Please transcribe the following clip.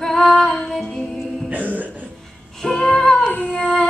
Gravity. Here I am.